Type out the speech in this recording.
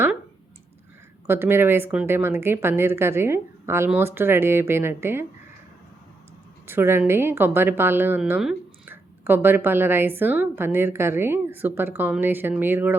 కొత్తిమీర వేసుకుంటే మనకి పన్నీర్ curry almost ready అయిపోయినట్టే. చూడండి, కొబ్బరి పాలు అన్నం, కొబ్బరి పాల rice, paneer curry super combination. మీరు కూడా.